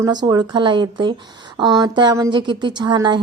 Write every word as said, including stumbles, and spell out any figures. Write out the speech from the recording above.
ओळखायला येते. त्या म्हणजे किती छान आहे.